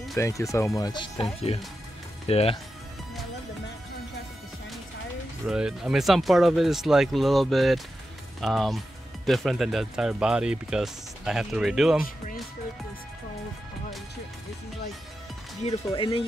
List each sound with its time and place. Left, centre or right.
0.2 s speech: centre
2.2 s speech: left
5.5 s speech: centre
15.6 s speech: centre